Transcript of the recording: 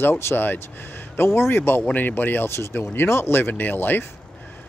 Outsides. Don't worry about what anybody else is doing. You're not living their life.